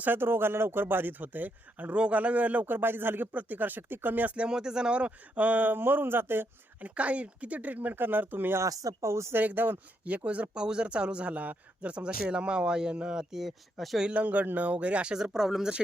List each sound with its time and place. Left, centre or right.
0.0 s speech: right
3.3 s speech: right
4.4 s speech: centre; by 6.5 s right
6.8 s speech: right
10.1 s speech: right
10.5 s a man's voice: right; by 14.0 s centre
14.1 s speech: right
15.1 s speech: centre
15.4 s speech: centre